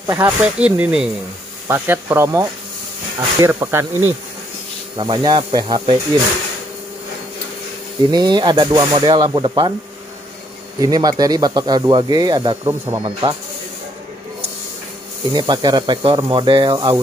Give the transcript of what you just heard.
PHP in ini, paket promo akhir pekan ini, namanya PHP in. Ini ada dua model lampu depan. Ini materi batok L2G, ada krom sama mentah. Ini pakai reflektor model.